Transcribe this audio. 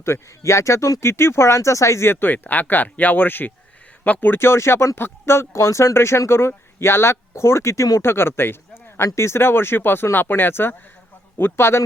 याच्यातून किती फळांचा साईज येतोय, आकार यावर्षी. मग पुढच्या वर्षी आपण फक्त कॉन्सन्ट्रेशन करू याला खोड किती मोठं करता येईल आणि तिसऱ्या वर्षीपासून आपण याचं उत्पादन.